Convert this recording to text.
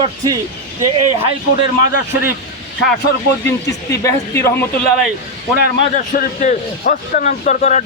করছি যে এই হাইকোর্টের মাজার শরীফ শাহ শরফুদ্দিন চিশতি বেহেশতি রহমতুল্লাহ আলাইহি ওনার মাজার শরীফকে হস্তান্তর করার।